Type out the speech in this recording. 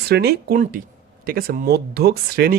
শ্রেণী কোনটি? ঠিক আছে, মধ্যক শ্রেণী।